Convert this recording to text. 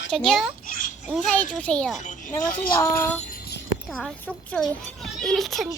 저기요, 인사해주세요. 안녕하세요. 자, 숙소 1층.